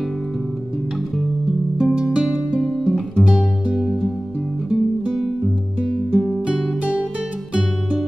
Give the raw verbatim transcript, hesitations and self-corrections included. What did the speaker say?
(no speech)